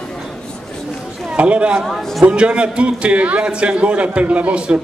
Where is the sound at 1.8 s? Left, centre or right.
Centre.